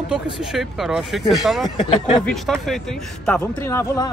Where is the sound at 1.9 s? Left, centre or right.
Centre.